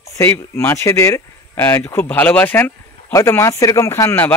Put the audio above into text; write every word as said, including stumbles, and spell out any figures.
সেই মাছেদের খুব ভালোবাসেন। হয়তো মাছ সেরকম খান না।